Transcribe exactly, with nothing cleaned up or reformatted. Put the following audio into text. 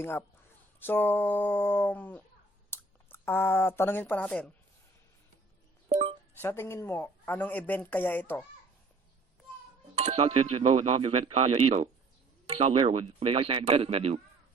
Up. So, ah tanungin pa natin. Sa tingin mo, anong event kaya ito? Sa tingin mo anong event kaya ito? Sa larawan, may isang edit menu.